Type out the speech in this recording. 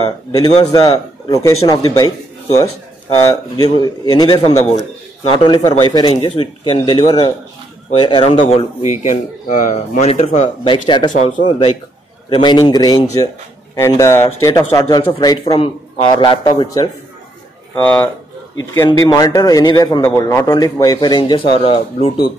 Delivers the location of the bike to us anywhere from the world. Not only for WiFiRangers, we can deliver around the world. We can monitor for bike status also, like remaining range and state of charge also right from our laptop itself. It can be monitored anywhere from the world, not only WiFiRangers or Bluetooth.